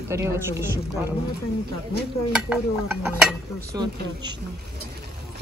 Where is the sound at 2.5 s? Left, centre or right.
Centre.